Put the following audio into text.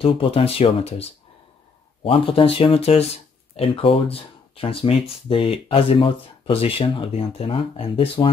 Two potentiometers. One potentiometer encodes, transmits the azimuth position of the antenna, and this one